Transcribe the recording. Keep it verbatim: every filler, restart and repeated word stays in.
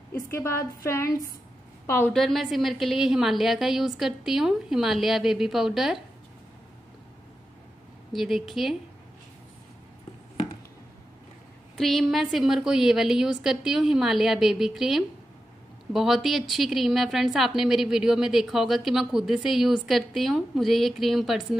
इसके बाद friends powder मैं सिमर के लिए हिमालय का यूज़ करती हूँ, हिमालय बेबी पाउडर। ये देखिए। क्रीम मैं सिमर को ये वाली यूज़ करती हूँ, हिमालय बेबी क्रीम। बहुत ही अच्छी क्रीम है फ्रेंड्स, आपने मेरी वीडियो में देखा होगा कि मैं खुद इसे यूज़ करती हूँ। मुझे ये क्रीम पर्सनल।